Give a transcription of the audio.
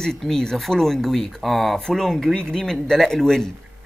Visit me the following week. Following week دي من دلائل will.